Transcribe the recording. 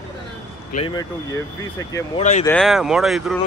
Climate heavy ಸೆಕೆ, ಮೋಡ ಇದೆ, ಮೋಡ ಇದ್ರೂ.